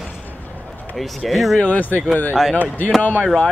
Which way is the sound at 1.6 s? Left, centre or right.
Left.